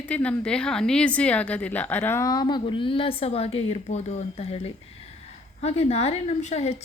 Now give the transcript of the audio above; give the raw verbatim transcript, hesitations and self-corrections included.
ನಮ್ಮ ದೇಹ ಅನೀಸಿ ಆಗೋದಿಲ್ಲ, ಆರಾಮಾಗಿ ಉಲ್ಲಾಸವಾಗಿ ಇರ್ಬೋದು ಅಂತ ಹೇಳಿ. ಹಾಗೆ ನಾರಿನಂಶ ಹೆಚ್ಚು.